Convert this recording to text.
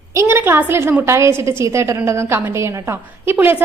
ഇങ്ങനെ ക്ലാസ്സിലിരുന്ന് മുട്ടായി കഴിച്ചിട്ട് ചീത്ത കേട്ടിട്ടുണ്ടെന്നും കമന്റ് ചെയ്യണം കേട്ടോ. ഈ പുളിയച്ചാർ.